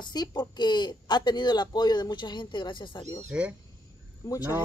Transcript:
Así porque ha tenido el apoyo de mucha gente, gracias a Dios. ¿Sí? Mucha.